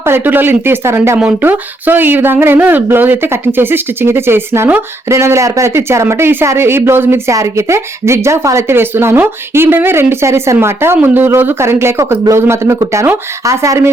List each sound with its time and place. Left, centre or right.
0.0 s speech: right